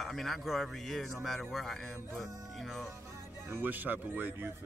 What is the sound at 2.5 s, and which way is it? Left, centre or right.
Music, centre.